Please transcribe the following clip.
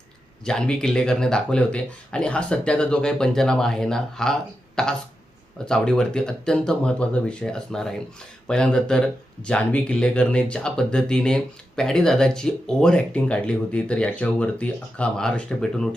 जान्हवी किल्लेकरने दाखवले होते. आणि हा सत्याचा जो काही पंचनामा आहे ना, हा टास्क चावडीवरती अत्यंत महत्त्वाचा विषय असणार आहे. पहिल्यांदा तर जान्हवी किल्लेकरने ज्या पद्धतीने पॅडीदादाची ओव्हर ॲक्टिंग काढली होती, तर याच्यावरती अख्खा महाराष्ट्र पेटून उठला.